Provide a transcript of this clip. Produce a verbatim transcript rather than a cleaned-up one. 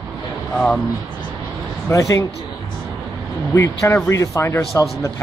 Um, but I think we've kind of redefined ourselves in the past.